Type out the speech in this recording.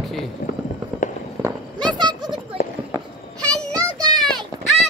मैं साथ में कुछ बोलूंगी। Hello guys.